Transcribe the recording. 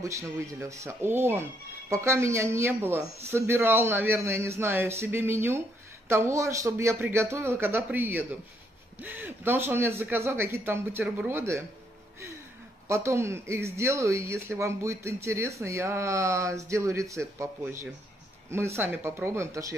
Обычно выделился. Он, пока меня не было, собирал, наверное, не знаю, себе меню того, чтобы я приготовила, когда приеду. Потому что он мне заказал какие-то там бутерброды. Потом их сделаю, и если вам будет интересно, я сделаю рецепт попозже. Мы сами попробуем, потому что